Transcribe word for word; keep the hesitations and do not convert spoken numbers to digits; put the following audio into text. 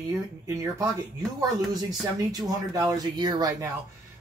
In your pocket. You are losing seventy-two hundred dollars a year right now.